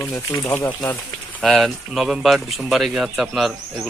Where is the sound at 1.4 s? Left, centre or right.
Centre.